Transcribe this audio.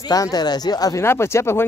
Bastante agradecido. Al final, pues Chepe fue.